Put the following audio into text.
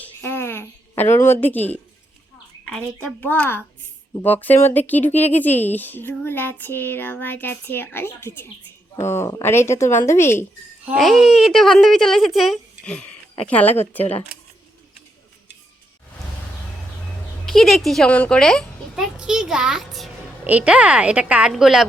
হ্যাঁ। আর ওর মধ্যে কি? আর এটা বক্স। বক্সের মধ্যে কি ঢুকিয়ে রেখেছিস? দুল আছে, রবার্ট আছে, অনেক কিছু আছে। ও, আর এটা তোর বান্ধবী? হ্যাঁ। এই এটা বান্ধবী চলে এসেছে, আর খেলা করছে ওরা। কি দেখছিস অমন করে? এটা কি গাছ? এটা কাঠগোলাপ।